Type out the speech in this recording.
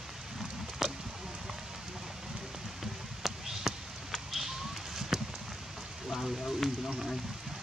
Wow, ing pơnong ai.